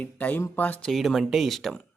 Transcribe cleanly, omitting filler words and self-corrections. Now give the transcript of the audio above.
Time pass చేయడం అంటే ఇష్టం.